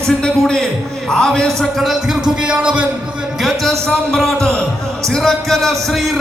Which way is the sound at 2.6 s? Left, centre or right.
Right.